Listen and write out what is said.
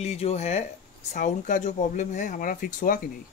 जो है साउंड का जो प्रॉब्लम है हमारा फिक्स हुआ कि नहीं।